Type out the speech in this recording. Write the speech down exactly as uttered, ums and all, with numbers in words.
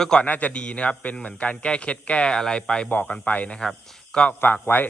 ก่อนน่าจะดีนะครับ เป็นเหมือนการแก้เคล็ดแก้อะไรไปบอกกันไปนะครับ ก็ฝากไว้